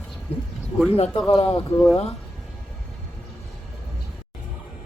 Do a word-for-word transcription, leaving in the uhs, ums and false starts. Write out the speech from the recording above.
우리 놨다 가라 그거야?